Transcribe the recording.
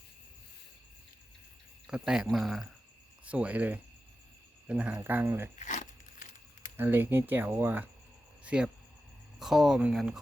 ก็แตกมา สวยเลย เป็นหางกั้งเลย อันเล็กนี่แจ๋วว่ะ เสียบ ข้อเหมือนกัน